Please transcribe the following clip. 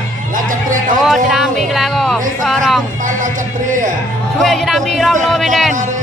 ឡើងចន្ទ្រា អូ ឆ្ដាំពីកីឡាកររង បានឡើងចន្ទ្រា ជួយឆ្ដាំពីរងលោមែនទេ។